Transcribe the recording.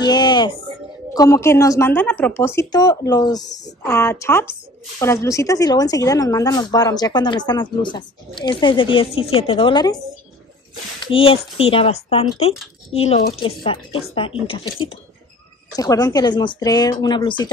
Yes. Como que nos mandan a propósito los tops o las blusitas y luego enseguida nos mandan los bottoms ya cuando no están las blusas. Esta es de 17 dólares y estira bastante. Y luego aquí está esta en cafecito. ¿Se acuerdan que les mostré una blusita?